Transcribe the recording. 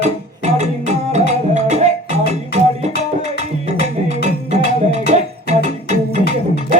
அடி நாரழகே அடி வடிவழகி பெண்ணே உன்னழகே அடி கூடிய.